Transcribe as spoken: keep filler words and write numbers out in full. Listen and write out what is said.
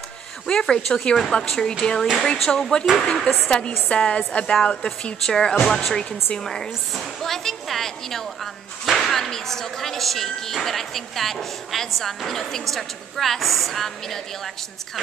We have Rachel here with Luxury Daily. Rachel, what do you think the study says about the future of luxury consumers? Well, I think that, you know, um, the economy is still kind of shaky, but I think that as, um, you know, things start to progress, um, you know, the elections come.